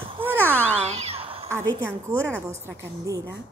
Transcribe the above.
Ora avete ancora la vostra candela?